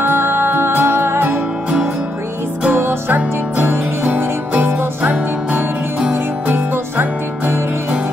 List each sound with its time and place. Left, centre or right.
0.0 s music: right
2.7 s music: right
3.1 s music: right
5.1 s music: right
6.4 s music: right